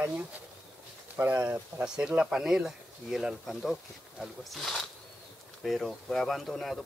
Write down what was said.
Caña para hacer la panela y el alfandoque, algo así. Pero fue abandonado.